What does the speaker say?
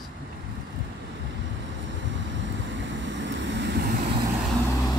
(no speech)